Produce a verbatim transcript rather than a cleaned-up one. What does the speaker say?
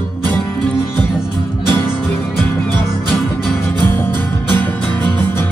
Through the years,